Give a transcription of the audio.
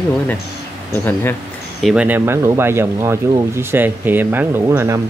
Luôn nè, màn hình ha. Thì bên em bán đủ ba dòng O chữ U chữ C, thì em bán đủ là 5.